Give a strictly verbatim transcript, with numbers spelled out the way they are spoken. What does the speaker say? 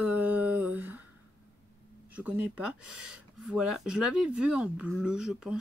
Euh, je connais pas. Voilà, je l'avais vu en bleu, je pense.